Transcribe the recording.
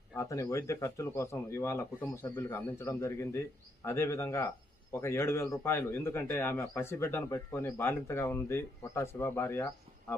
అతని వైద్య ఖర్చుల కోసం ఇవాళ కుటుంబ సభ్యులకు అందించడం జరిగింది. అదేవిధంగా ఒక 7,000 రూపాయలు, ఎందుకంటే ఆమె పసిబిడ్డను పెట్టుకొని బాలింతగా ఉంది పుట్టా శివ భార్య. ఆ